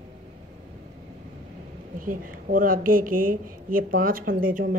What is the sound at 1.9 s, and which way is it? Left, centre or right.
Speech, right.